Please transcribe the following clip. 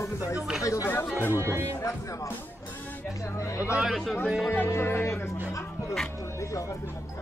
カニ丼。いらっしゃいませ。